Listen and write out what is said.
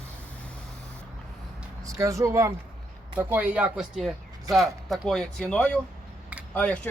Скажу вам, такої якості за такою ціною. А якщо